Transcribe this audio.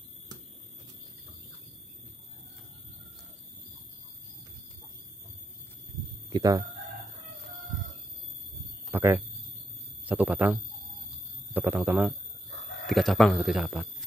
Kita pakai satu batang atau batang utama, tiga cabang seperti sahabat.